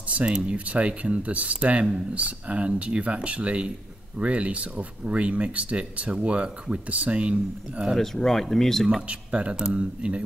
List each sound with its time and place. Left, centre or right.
0.3 s speech: centre
0.7 s speech: right
7.9 s speech: centre
9.0 s speech: right